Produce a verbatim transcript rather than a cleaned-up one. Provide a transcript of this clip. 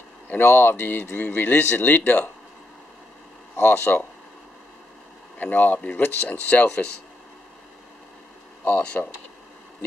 And all of the religious leader also, and all of the rich and selfish also.